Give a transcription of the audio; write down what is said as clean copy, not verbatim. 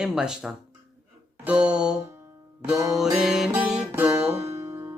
En baştan. Do, do, re, mi, do.